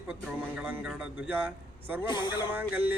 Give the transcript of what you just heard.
ಪುತ್ರೋ ಮಂಗಳಂ ಗರುಡಧ್ವಜ ಸರ್ವಮಂಗಲಮಾಂಗಲ್ಯೆ.